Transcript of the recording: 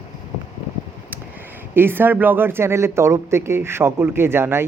SR blogger চ্যানেলের তরফ থেকে সকলকে জানাই।